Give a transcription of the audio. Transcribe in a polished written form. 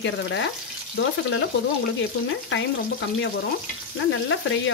வைக்கிறத விட தோசைக்கல்லில் பொதுவாக உங்களுக்கு எப்பவுமே டைம் ரொம்ப கம்மியாக வரும். ஆனால் நல்லா ஃப்ரை.